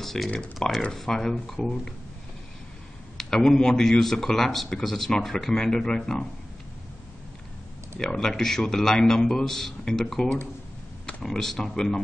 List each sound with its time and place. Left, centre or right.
0.0 s typing: centre
0.6 s a man's voice: centre
3.2 s a man's voice: centre
8.0 s a man's voice: centre